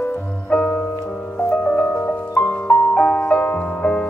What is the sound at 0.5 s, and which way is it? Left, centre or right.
Music, centre.